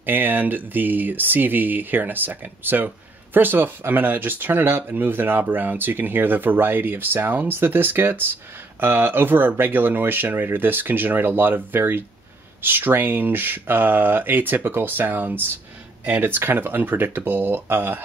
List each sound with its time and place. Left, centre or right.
0.0 s speech: right